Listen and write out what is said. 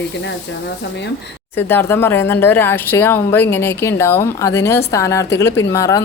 അച്ഛൻ. ആ സമയം സിദ്ധാർത്ഥൻ പറയുന്നുണ്ട്, രാഷ്ട്രീയമാകുമ്പോൾ ഇങ്ങനെയൊക്കെ ഉണ്ടാവും, അതിന് സ്ഥാനാർത്ഥികൾ പിന്മാറാൻ.